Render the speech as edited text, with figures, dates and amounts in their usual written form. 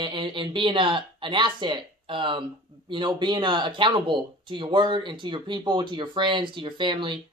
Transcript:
And being an asset, you know, being accountable to your word and to your people, to your friends, to your family.